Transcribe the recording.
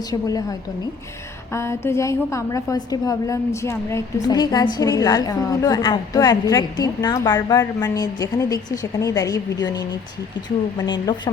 বলে হয়তো নেই। তো যাই হোক, আমরা ফার্স্টে ভাবলাম যে আমরা একটু দূরে গাছের এই লাল ফুলগুলো এত অ্যাট্রাকটিভ না, বারবার মানে যেখানে দেখছি সেখানেই দাঁড়িয়ে ভিডিও নিয়ে নিচ্ছি, কিছু মানে লোক।